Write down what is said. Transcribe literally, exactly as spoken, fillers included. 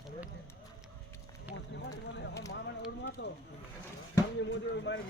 ওর মা তো। আমি মোদি ওর মায়ের।